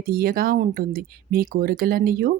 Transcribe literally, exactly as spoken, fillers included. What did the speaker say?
తీయగా ఉంటుంది. మీ కోరికలన్నీ.